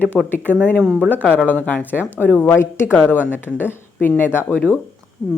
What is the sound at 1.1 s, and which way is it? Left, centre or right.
A woman's voice, left.